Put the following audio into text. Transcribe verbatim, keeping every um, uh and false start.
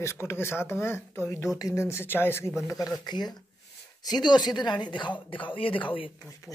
Biscuit के साथ में। तो अभी दो तीन दिन से चाय इसकी बंद कर रखी है। सीधे और सीधे रानी दिखाओ दिखाओ ये दिखाओ ये पूछ पूछ।